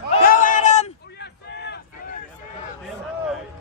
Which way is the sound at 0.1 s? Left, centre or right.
Left.